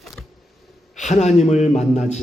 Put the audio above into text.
하나님을 만나지.